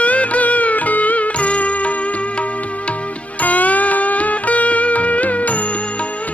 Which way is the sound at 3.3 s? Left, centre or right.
Left.